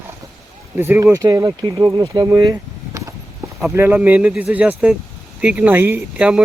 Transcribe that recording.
दुसरी गोष्ट, याला कीट रोग नसल्यामुळे आपल्याला मेहनतीचं जास्त पीक नाही, त्यामुळे.